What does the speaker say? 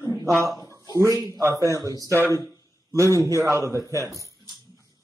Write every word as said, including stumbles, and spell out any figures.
Uh, we, our family, started living here out of a tent.